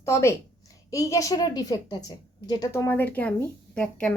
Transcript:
তবে এই গ্যাসেরও ডিফেক্ট আছে, যেটা তোমাদেরকে আমি ব্যাক ক্যামেরা।